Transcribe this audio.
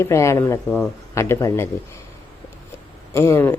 ప్రయాణమునకు అడ్డుపడినది.